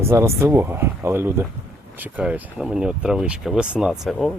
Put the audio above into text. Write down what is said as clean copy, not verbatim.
Зараз тривога, але люди чекають. На мені от травичка, весна це. Ой.